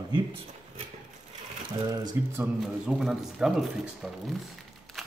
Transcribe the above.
Gibt. Es gibt so ein sogenanntes Double Fix bei uns.